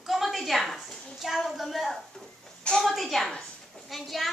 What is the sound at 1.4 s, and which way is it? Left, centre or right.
Speech, centre.